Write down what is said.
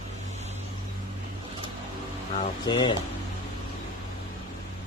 โอเค